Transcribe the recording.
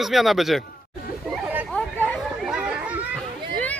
Zmiana będzie.